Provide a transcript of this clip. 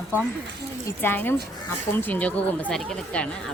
അപ്പം ഇച്ചായനും അപ്പും ചിഞ്ചോക്കും കുമ്പസാരിക്ക് നിൽക്കുകയാണ്.